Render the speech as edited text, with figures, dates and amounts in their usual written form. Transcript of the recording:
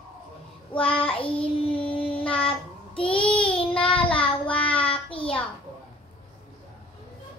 Wa inna dina lawaqi'.